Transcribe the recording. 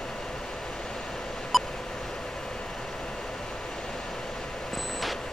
(no speech)